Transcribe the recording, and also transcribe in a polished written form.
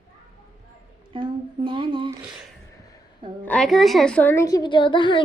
Oh, nana. Arkadaşlar, sonraki videoda hangi